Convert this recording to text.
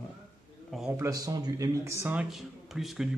En remplaçant du MX-5 plus que du